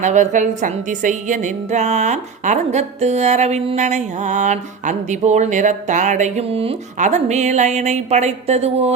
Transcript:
அவர்கள் சந்தி செய்ய நின்றான் அரங்கத்து அரவின் அணையான். அந்தி போல் நிறத்தாடையும் அதன் மேல் அயனை படைத்தது.